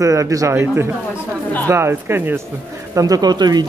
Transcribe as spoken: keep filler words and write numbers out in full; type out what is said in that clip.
Обижаете. Знают, конечно. Там только вот видео.